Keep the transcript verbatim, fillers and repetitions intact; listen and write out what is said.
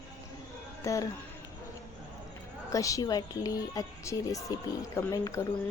तर कशी वाटली आजची रेसिपी कमेंट करून.